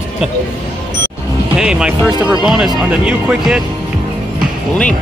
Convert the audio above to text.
Hey, my first ever bonus on the new Quick Hit Link.